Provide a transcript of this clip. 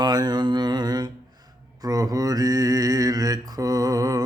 প্রহরী রেখো।